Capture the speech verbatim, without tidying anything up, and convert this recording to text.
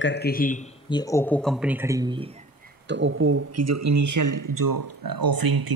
करके ही ये Oppo company खड़ी हुई है। तो ओप्पो की जो इनिशियल जो ऑफरिंग थी।